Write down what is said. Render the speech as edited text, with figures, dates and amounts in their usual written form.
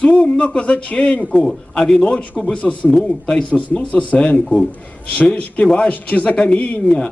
Сумно, козаченьку, а віночку би сосну, та й сосну сосенку. Шишки важчі за каміння.